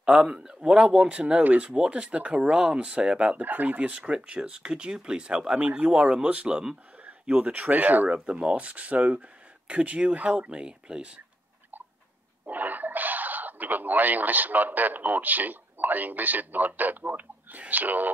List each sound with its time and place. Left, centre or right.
0.0 s speech: centre
3.3 s speech: right
8.1 s speech: right
12.4 s speech: right